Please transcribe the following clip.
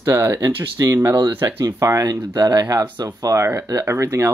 Interesting metal detecting find that I have so far. Everything else.